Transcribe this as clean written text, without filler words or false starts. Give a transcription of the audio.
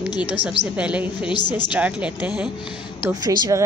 की। तो सबसे पहले फ्रिज से स्टार्ट लेते हैं। तो फ्रिज वगैरह।